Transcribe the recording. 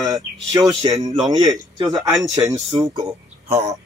休闲农业，就是安全蔬果，吼。